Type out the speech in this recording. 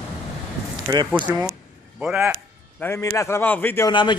Ρε πούστη μου, μπορεί να μην μιλάς, τραβάω βίντεο να μην.